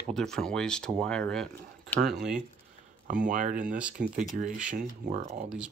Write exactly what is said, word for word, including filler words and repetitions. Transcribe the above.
Couple different ways to wire it. Currently, I'm wired in this configuration where all these